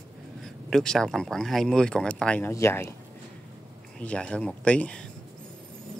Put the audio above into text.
Trước sau tầm khoảng 20, còn cái tay nó dài hơn một tí.